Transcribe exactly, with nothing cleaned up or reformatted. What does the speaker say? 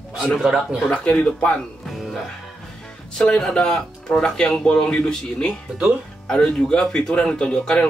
Si Ada produknya. Produknya di depan. Nah, selain ada produk yang bolong di dus ini, Betul. ada juga fitur yang ditonjolkan yang